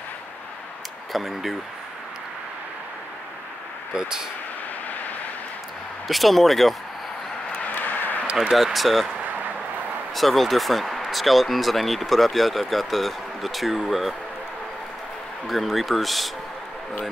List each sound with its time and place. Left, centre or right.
1.1 s speech: centre
3.9 s speech: centre
6.0 s speech: centre
7.7 s a sound: left
8.4 s speech: centre
10.1 s speech: centre
15.4 s speech: centre